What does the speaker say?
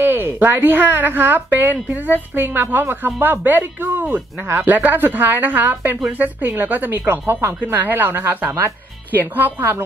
ลายที่ 5 นะครับเป็น Princess Pring มาพร้อมกับคำว่า very good นะครับ และก็อันสุดท้ายนะครับเป็น Princess Pring แล้วก็จะมีกล่องข้อความขึ้นมาให้เรานะครับ สามารถเขียนข้อความลง